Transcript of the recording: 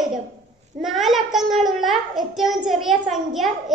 നാലക്കങ്ങളുള്ള ഏറ്റവും ചെറിയ സംഖ്യ.